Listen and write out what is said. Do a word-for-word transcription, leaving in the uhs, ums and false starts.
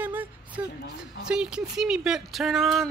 So, so you can see me better. Turn on.